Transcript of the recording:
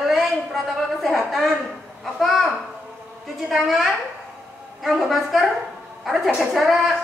Eling protokol kesehatan. Apa? Cuci tangan, nganggo masker, karo jaga jarak.